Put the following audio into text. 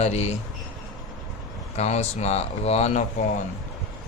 કૌંસમાં one upon.